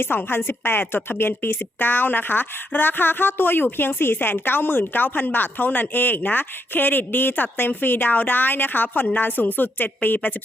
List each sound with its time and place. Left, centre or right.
0.0 s a woman's voice: left